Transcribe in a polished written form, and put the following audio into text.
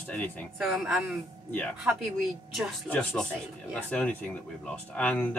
Anything. So I'm happy we just lost the sail. Yeah, that's the only thing that we've lost. And